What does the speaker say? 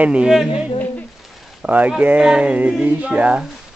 Wageni bisha.